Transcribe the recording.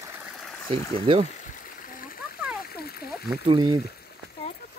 Você entendeu? Muito lindo.